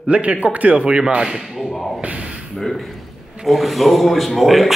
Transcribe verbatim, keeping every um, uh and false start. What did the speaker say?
Lekkere cocktail voor je maken. Oh, wauw. Leuk. Ook het logo is mooi.